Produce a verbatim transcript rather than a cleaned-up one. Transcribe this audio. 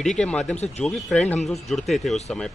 के माध्यम से जो भी फ्रेंड हम लोग जुड़ते थे उस समय।